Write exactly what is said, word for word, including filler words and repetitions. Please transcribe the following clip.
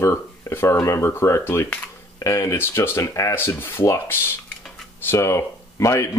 If I remember correctly, and it's just an acid flux. So my